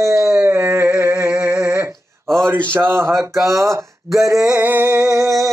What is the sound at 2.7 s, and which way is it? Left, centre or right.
Speech, right.